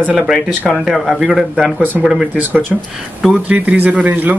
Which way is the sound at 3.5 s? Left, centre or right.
Right.